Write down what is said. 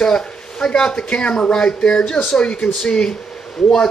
I got the camera right there just so you can see what